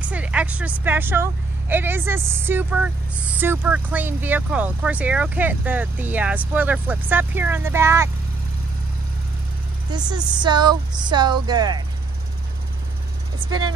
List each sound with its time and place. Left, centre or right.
0.0 s speech: centre
9.9 s speech: centre
13.5 s speech: right